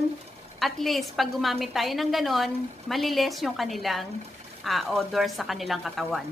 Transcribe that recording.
At least, pag gumamit tayo ng ganon, maliles yung kanilang odor sa kanilang katawan.